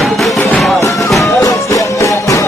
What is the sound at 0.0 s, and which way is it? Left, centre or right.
Music, centre.